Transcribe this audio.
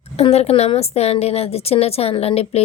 అందరికీ నమస్తే అండి. నాది చిన్న ఛానల్ అండి. ప్లీజ్.